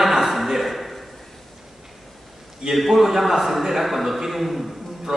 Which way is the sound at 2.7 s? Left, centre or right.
Centre.